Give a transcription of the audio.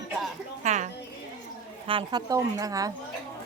ค่ะ ทานข้าวต้มนะคะ